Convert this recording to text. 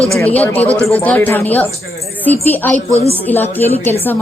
ಜಿಲ್ಲೆಯ ದೇವದುರ್ಗದ ಠಾಣೆಯ CPI police ಇಲಾಖೆಯಲ್ಲಿ ಕೆಲಸ.